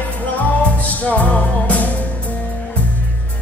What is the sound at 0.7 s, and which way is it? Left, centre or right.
Music, left.